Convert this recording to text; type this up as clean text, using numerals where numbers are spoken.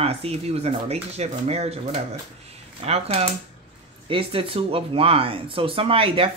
To see if he was in a relationship or marriage or whatever. Outcome is the Two of Wands. So somebody definitely.